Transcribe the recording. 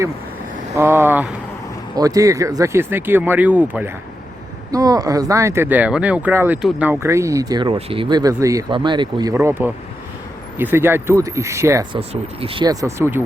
Отих захисників Маріуполя. Ну, знаєте де? Вони украли тут на Україні ті гроші і вивезли їх в Америку, Європу. І сидять тут і ще сосуть, і ще сосуть.